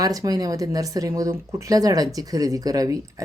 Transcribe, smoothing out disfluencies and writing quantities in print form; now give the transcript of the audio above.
मार्च महिन्यामध्ये नर्सरीमधून कुठल्या झाडांची खरेदी करावी?